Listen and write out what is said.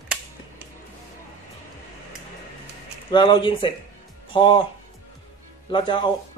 เวลาเรายิงเสร็จพอ เราจะเอา